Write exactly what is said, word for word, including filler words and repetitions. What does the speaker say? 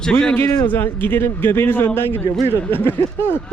Buyurun, gelin o zaman gidelim. Göbeğiniz önden gidiyor. Buyurun.